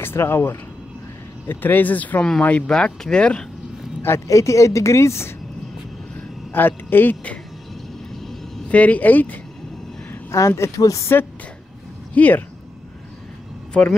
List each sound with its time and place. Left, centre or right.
0.0 s speech: left
2.7 s speech: centre
4.3 s speech: left
6.5 s speech: left
8.2 s vehicle: centre
8.6 s speech: left
10.3 s speech: left
12.1 s speech: left
13.7 s speech: left